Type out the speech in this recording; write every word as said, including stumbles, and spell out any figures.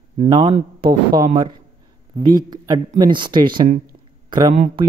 Non performer, weak administration, crumbling.